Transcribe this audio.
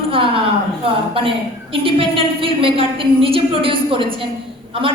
মানে independent film maker, তিনি নিজে প্রডিউস করেছেন। আমার।